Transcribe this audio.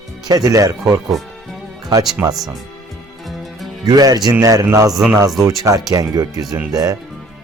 Kediler korkup kaçmasın. Güvercinler nazlı nazlı uçarken gökyüzünde.